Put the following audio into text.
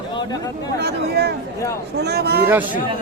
82।